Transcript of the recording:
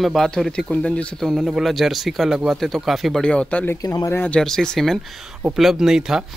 में बात हो रही थी कुंदन जी से, तो उन्होंने बोला जर्सी का लगवाते तो काफ़ी बढ़िया होता, लेकिन हमारे यहाँ जर्सी सीमेन उपलब्ध नहीं था।